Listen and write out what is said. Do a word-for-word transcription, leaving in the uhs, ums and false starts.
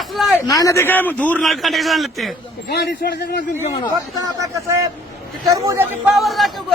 नाही ना, ते काय मग धूर नाही, कांडे कसं आणलं ते? गाडी सोडायचं ना तुमच्या म्हणा. फक्त आता कसं आहे, ती टरबुजाची पावर दाखव.